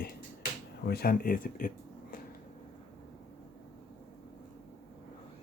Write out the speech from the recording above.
เวอร์ชัน A11